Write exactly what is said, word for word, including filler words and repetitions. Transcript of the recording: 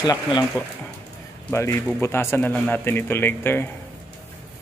Lock na lang po. Bali, bubutasan na lang natin ito later.